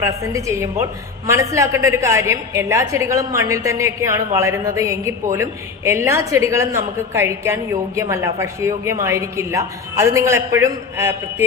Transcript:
Present ചെയ്യുമ്പോൾ മനസ്സിലാക്കേണ്ട ഒരു കാര്യം, എല്ലാ ചെടികളും മണ്ണിൽ തന്നെയൊക്കെയാണ് വളരുന്നത് എങ്കിൽ പോലും എല്ലാ ചെടികളും നമുക്ക് കഴിക്കാൻ യോഗ്യമല്ല, ഭക്ഷ്യയോഗ്യമായിരിക്കില്ല. അത് നിങ്ങൾ എപ്പോഴും പ്രത്യേക.